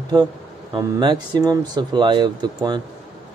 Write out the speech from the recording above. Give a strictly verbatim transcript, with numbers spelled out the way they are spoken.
A maximum supply of the coin.